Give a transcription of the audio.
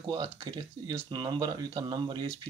ہٮ۪کو اَتھ کٔرِتھ، یُس نمبر، یوٗتاہ نمبر ییٖژ۔